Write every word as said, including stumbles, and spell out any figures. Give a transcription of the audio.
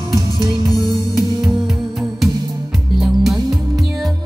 Trời mưa lòng mang nhung nhớ.